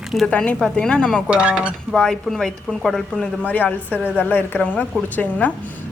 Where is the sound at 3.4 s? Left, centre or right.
Left.